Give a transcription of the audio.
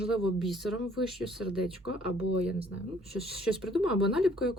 Можливо, бісером вишью сердечко, або, я не знаю, ну, щось придумаю, або наліпкою.